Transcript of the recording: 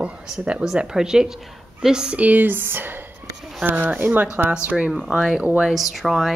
So that was that project. This is in my classroom. I always try.